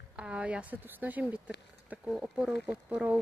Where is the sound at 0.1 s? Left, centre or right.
Centre.